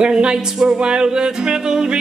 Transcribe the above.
Where nights were wild with revelry.